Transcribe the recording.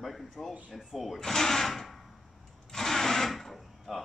Remote control and forward.